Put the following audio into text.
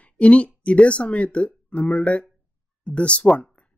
ഇനി ഇതേ സമയത്ത് നമ്മളുടെ this one.